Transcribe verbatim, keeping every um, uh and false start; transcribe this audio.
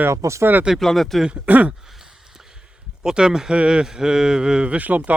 Atmosferę tej planety. Potem wyślą tam.